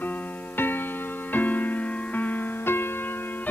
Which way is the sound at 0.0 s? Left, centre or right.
Left.